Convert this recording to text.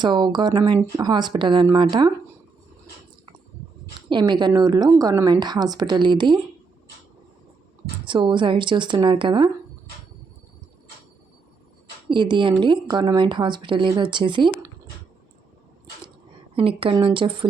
So government hospital అనమాట. ఎమ్మిగనూరులో government hospital ఇది. So side చూస్తున్నారు కదా, ఇది అండి గవర్నమెంట్ హాస్పిటల్ ఇది వచ్చేసి. అండ్ ఇక్కడ నుంచే ఫుల్.